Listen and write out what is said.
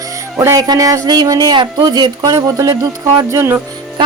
ওরা এখানে আসলেই মানে এত জেদ করে বোতলের দুধ খাওয়ার জন্য।